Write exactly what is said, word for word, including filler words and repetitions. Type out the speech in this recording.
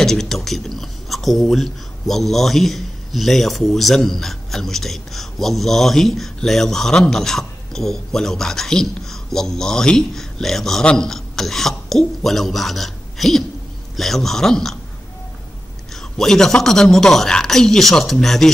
يجب التوكيد بالنون. أقول والله ليفوزن المجتهد، والله ليظهرن الحق ولو بعد حين، والله ليظهرن الحق ولو بعد حين، ليظهرن. وإذا فقد المضارع أي شرط من هذه.